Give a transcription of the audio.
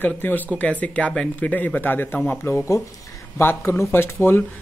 करते हैं और इसको कैसे क्या बेनिफिट है ये बता देता हूँ आप लोगों को। बात कर लूँ first of all.